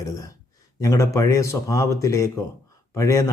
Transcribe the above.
ഞങ്ങളുടെ പഴയ സ്വഭാവത്തിലേക്കോ പഴയ